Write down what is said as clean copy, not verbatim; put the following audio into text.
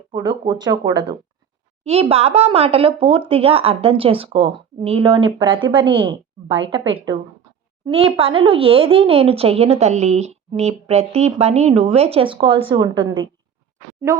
ఎప్పుడూ కూర్చోకూడదు. ఈ బాబా మాటలు పూర్తిగా అర్థం చేసుకో. నీలోని ప్రతిభని బయటపెట్టు. నీ పనులు ఏదీ నేను చెయ్యను తల్లి. నీ ప్రతి పని నువ్వే చేసుకోవాల్సి ఉంటుంది. నువ్వు.